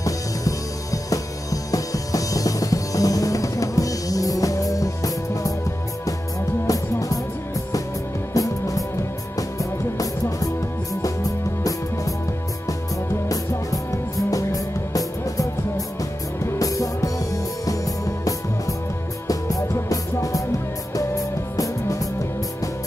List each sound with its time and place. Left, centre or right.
0.0 s music: left
6.7 s music: left
8.3 s music: left
14.3 s music: left
16.5 s music: left